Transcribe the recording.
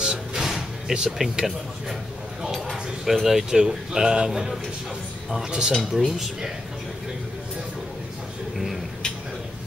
It's a Pink Un, where they do artisan brews.